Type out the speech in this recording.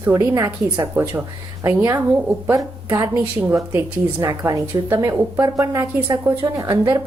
થોડી નાખી શકો છો. અહીંયા હું ઉપર ગાર્નિશિંગ વખતે ચીઝ નાખવાની છું. તમે ઉપર પણ નાખી શકો છો ને અંદર.